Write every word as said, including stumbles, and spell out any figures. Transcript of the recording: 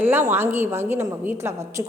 எல்லாம் வாங்கி வாங்கி நம்ம வீட்டில் வச்சு.